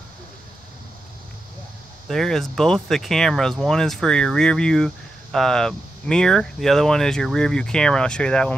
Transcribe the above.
There is both the cameras. One is for your rear view mirror. The other one is your rear view camera. I'll show you that when